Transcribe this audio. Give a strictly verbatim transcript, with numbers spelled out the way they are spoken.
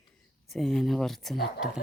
ചേന കുറച്ച് നട്ടതാണ്.